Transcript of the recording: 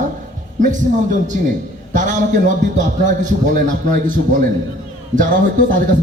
Maximum জন চিনে, তারা আমাকে নক দিত, আপনারা কিছু বলেন, আপনারা কিছু বলেন। যারা হয়তো তাদের কাছে।